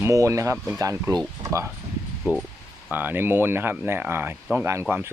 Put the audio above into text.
โมนนะครับเป็นการกรุ ในโมนนะครับในต้องการความ